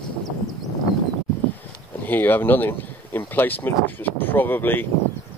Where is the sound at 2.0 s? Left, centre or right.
Left.